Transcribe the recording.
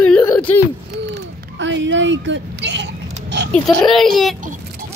Look at it. I like it. It's really.